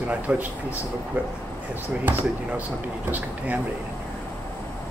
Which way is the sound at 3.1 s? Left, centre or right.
Right.